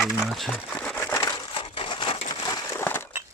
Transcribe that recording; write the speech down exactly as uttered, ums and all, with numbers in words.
Inaczej.